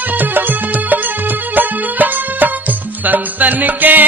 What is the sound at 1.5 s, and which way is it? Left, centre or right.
Music, right.